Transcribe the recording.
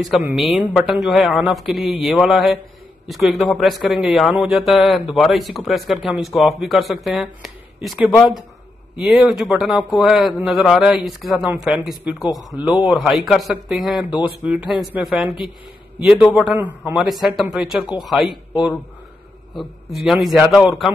इसका main button जो है ऑन ऑफ के लिए ये वाला है, इसको एक दफा प्रेस करेंगे ये ऑन हो जाता है। दोबारा इसी को प्रेस करके हम इसको ऑफ भी कर सकते हैं। इसके बाद ये जो बटन आपको है नजर आ रहा है, इसके साथ हम फैन की स्पीड को लो और हाई कर सकते हैं। दो स्पीड है इसमें फैन की। ये दो बटन हमारे सेट टेम्परेचर को हाई और यानी ज्यादा और कम।